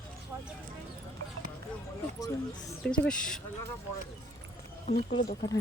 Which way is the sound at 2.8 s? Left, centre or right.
Centre.